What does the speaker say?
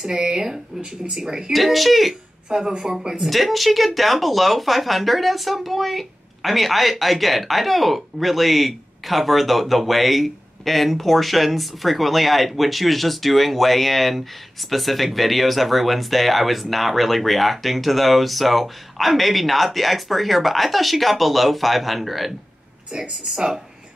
Today, which you can see right here. Didn't she 504.6. Didn't she get down below 500 at some point? I mean, I don't really cover the weigh in portions frequently. When she was just doing weigh-in specific videos every Wednesday, I was not really reacting to those. So I'm maybe not the expert here, but I thought she got below 500. So.